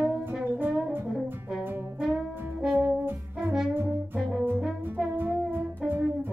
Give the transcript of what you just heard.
(no speech)